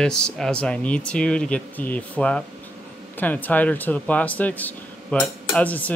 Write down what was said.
This as I need to get the flap kind of tighter to the plastics, but as it's